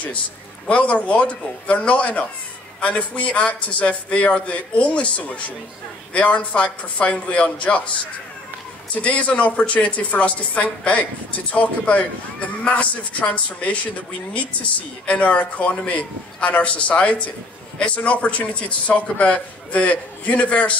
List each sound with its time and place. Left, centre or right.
0.7 s a man's voice: left
8.9 s a man's voice: left
15.0 s a man's voice: left